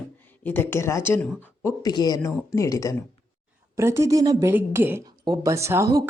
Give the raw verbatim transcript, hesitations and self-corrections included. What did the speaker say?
ಇದಕ್ಕೆ ರಾಜನು ಒಪ್ಪಿಗೆಯನ್ನು ನೀಡಿದನು. ಪ್ರತಿದಿನ ಬೆಳಿಗ್ಗೆ ಒಬ್ಬ ಸಾಹುಕಾರ.